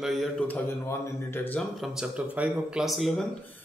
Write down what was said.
The year 2001 in NEET exam from chapter 5 of class 11.